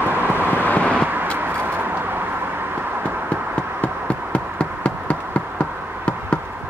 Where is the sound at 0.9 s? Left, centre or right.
Right.